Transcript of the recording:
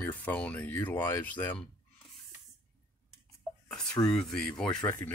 Your phone and utilize them through the voice recognition.